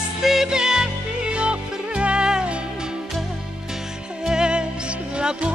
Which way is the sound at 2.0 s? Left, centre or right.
Right.